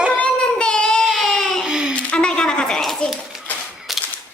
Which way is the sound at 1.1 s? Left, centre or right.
Centre.